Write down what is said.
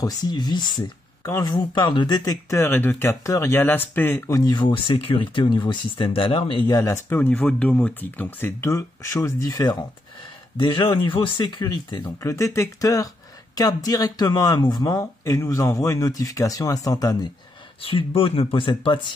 Aussi vissé. Quand je vous parle de détecteur et de capteur, il y a l'aspect au niveau sécurité, au niveau système d'alarme, et il y a l'aspect au niveau domotique. Donc c'est deux choses différentes. Déjà au niveau sécurité, donc le détecteur capte directement un mouvement et nous envoie une notification instantanée. Sweetbot ne possède pas de